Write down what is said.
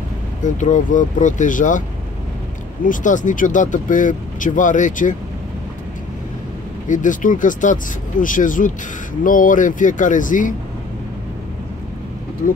Pentru a vă proteja. Nu stați niciodată pe ceva rece. E destul că stați în șezut 9 ore în fiecare zi.